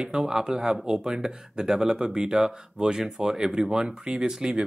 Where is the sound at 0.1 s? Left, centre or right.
Centre.